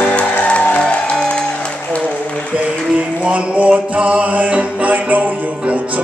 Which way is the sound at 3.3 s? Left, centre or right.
Right.